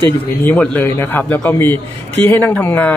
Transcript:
จะอยู่ในนี้หมดเลยนะครับ แล้วก็มีที่ให้นั่งทำงาน